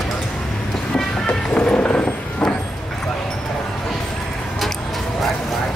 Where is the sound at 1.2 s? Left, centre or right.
Left.